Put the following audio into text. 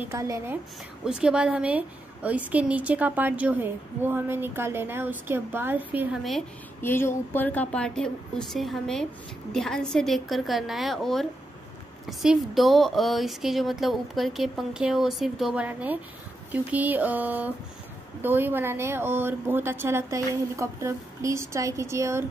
निकाल लेना है। उसके बाद हमें इसके नीचे का पार्ट जो है वो हमें निकाल लेना है। उसके बाद फिर हमें ये जो ऊपर का पार्ट है उसे हमें ध्यान से देखकर करना है और सिर्फ दो इसके जो मतलब ऊपर के पंखे हैं वो सिर्फ दो बनाने हैं, क्योंकि दो ही बनाने हैं। और बहुत अच्छा लगता है ये helicopter, please try कीजिए। और।